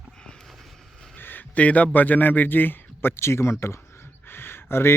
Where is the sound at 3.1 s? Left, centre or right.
Left.